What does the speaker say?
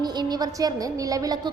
എന്നിവർ ചേർന്ന് നിലവിളക്ക്.